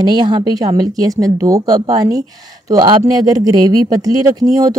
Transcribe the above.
मैंने यहाँ पे शामिल किया इसमें 2 कप पानी। तो आपने अगर ग्रेवी पतली रखनी हो तो।